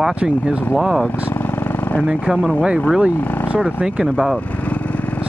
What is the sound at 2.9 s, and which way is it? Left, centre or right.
Speech, right.